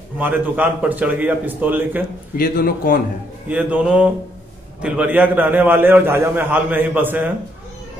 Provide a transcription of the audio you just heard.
हमारे दुकान पर चढ़ गया पिस्तौल लेके। ये दोनों कौन है? ये दोनों तिलबरिया के रहने वाले और झाझा में हाल में ही बसे हैं।